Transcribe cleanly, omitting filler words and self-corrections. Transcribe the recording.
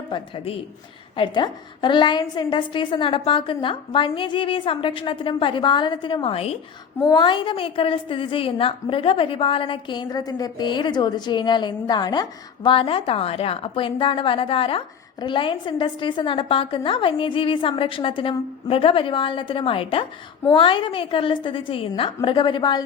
പദ്ധതി. അടുത്ത, Reliance industries നടപ്പാക്കുന്ന വന്യജീവി സംരക്ഷണത്തിനും പരിപാലനത്തിനുമായി 3000 ഏക്കറിൽ സ്ഥിതി ചെയ്യുന്ന മൃഗപരിപാലന കേന്ദ്രത്തിന്റെ പേര് ചോദിച്ചു കഴിഞ്ഞാൽ എന്താണ്? വനതാര. അപ്പോൾ എന്താണ് വനതാര? റിലയൻസ് ഇൻഡസ്ട്രീസ് നടപ്പാക്കുന്ന വന്യജീവി സംരക്ഷണത്തിനും മൃഗപരിപാലനത്തിനുമായിട്ട് 3000 ഏക്കറിൽ സ്ഥിതി ചെയ്യുന്ന മൃഗപരിപാലന